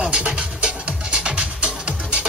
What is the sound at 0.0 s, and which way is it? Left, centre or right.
Music, right.